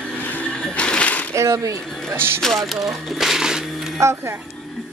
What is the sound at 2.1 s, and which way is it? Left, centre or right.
Speech, right.